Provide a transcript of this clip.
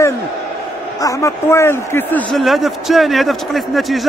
أحمد طويل كيسجل الهدف الثاني، هدف تقليص النتيجة.